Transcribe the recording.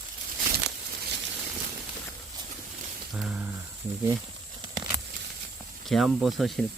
아, 이게 개암버섯일.